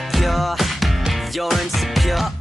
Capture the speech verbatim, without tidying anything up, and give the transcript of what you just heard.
You're, you're insecure.